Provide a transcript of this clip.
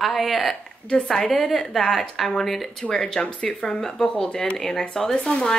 I decided that I wanted to wear a jumpsuit from BHLDN, and I saw this online.